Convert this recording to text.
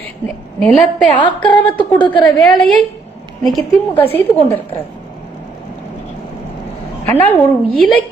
நிலத்தை ஆக்கிரமித்து கொடுக்கிற வேலையை இன்னைக்கு திமுக செய்து கொண்டிருக்கிறது. ஆனால் ஒரு.